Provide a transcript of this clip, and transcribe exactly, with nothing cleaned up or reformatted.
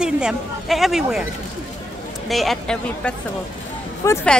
Seen them. They're everywhere. They at every festival. Food fair.